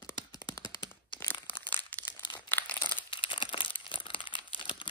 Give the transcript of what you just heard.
(no speech)